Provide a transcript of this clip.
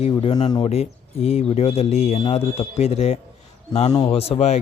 ಈ ವಿಡಿಯೋನ ನೋಡಿ. ಈ ವಿಡಿಯೋದಲ್ಲಿ ಏನಾದರೂ ತಪ್ಪಿದರೆ ನಾನು ಹೊಸಬ.